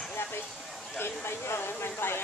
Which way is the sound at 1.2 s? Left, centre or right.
Left.